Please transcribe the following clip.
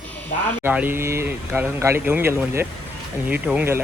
गाडी, कारण गाडी घेऊन गेलो म्हणजे आणि ही ठेवून गेला.